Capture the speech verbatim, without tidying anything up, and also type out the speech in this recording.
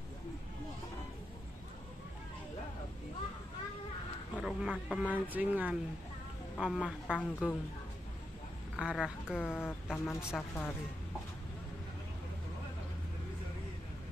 Rumah pemancingan Omah Panggung arah ke Taman Safari.